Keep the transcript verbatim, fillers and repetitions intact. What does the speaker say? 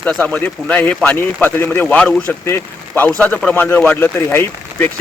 तासामध्ये पुन्हा हे पाणी पातळीमध्ये वाढ होऊ शकते. पावसाचं प्रमाण जर वाढलं तर ह्याही पेक्षा.